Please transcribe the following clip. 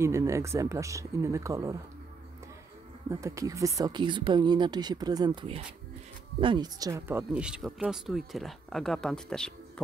Inny egzemplarz, inny kolor. Na takich wysokich zupełnie inaczej się prezentuje. No nic, trzeba podnieść po prostu i tyle. Agapant też.